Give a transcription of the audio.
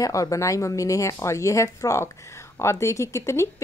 और बनाई मम्मी ने है। और ये है फ्रॉक, और देखिए कितनी।